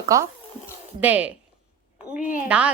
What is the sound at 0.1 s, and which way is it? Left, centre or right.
Speech, centre.